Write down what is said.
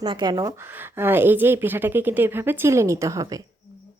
না কেন, এই যে এই পিঠাটাকে কিন্তু এভাবে চেলে নিতে হবে।